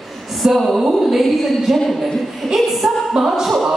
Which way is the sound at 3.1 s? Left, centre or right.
Centre.